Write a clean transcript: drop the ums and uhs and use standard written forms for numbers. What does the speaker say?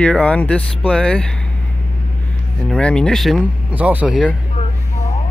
Here on display, and the Rammunition is also here.